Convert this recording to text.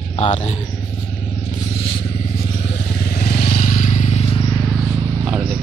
आ रहे हैं। और देखिए।